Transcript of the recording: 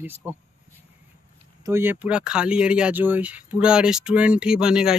इसको। तो ये पूरा खाली एरिया जो पूरा रेस्टोरेंट ही बनेगा।